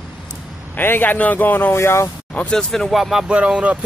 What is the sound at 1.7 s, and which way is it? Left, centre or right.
Speech, left.